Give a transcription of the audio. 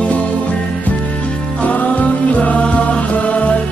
Ang lahat.